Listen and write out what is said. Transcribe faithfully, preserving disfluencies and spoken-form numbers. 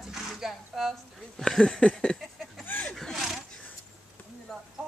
You're going faster, isn't it? Yeah. And you're like, oh.